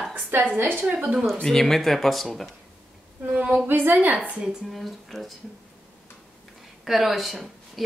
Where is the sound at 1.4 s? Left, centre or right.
Centre.